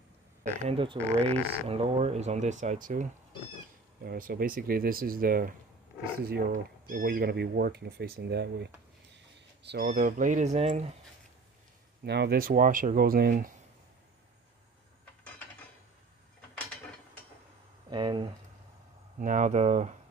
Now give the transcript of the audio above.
The handle to raise and lower is on this side too. So basically this is the way you're going to be working, facing that way. So the blade is in. Now this washer goes in, and now the